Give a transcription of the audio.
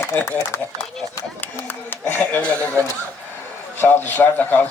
Öyle de konuş. Sağdışlar da kalk.